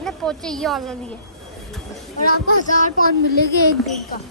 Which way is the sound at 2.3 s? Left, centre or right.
Left.